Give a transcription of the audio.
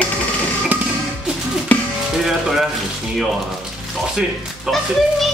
Je to je hnusný, jo. To asi.